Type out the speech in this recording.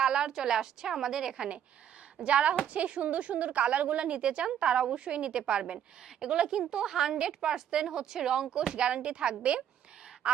Colour চলে আসছে আমাদের এখানে। যারা হচ্ছে সুন্দর সুন্দর কালারগুলো নিতে চান তারা অবশ্যই নিতে পারবেন। এগুলো কিন্তু 100% হচ্ছে রংকশ গ্যারান্টি থাকবে।